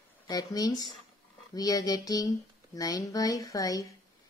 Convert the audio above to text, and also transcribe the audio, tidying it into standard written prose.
That means we are getting 9 by 5.